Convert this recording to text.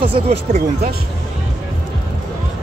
Fazer duas perguntas?